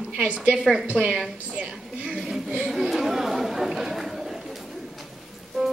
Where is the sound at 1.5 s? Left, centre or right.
Right.